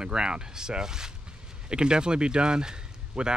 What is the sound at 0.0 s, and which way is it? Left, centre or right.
Speech, right.